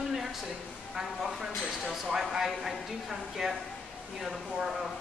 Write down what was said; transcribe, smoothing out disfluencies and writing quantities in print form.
In New York City. I have a lot of friends there still, so I do kind of get, you know, the horror of